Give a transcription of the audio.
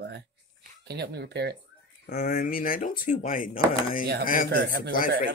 Can you help me repair it? I mean, I don't see why not. I have the supplies right.